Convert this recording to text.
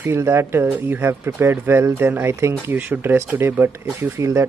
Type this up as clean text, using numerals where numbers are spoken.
Feel that you have prepared well, then I think you should rest today. But if you feel that